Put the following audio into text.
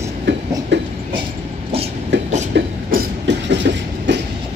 (no speech)